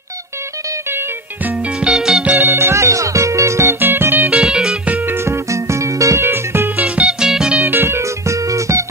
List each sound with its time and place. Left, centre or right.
1.8 s music: centre
2.3 s music: right
3.6 s music: right
4.3 s music: centre
5.0 s music: right
6.2 s music: right
7.1 s music: centre
7.6 s music: right